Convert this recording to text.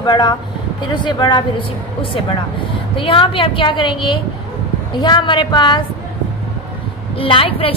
बड़ा, फिर उससे बड़ा, फिर उससे बड़ा। तो यहाँ पे आप क्या करेंगे, यहाँ हमारे पास लाइक।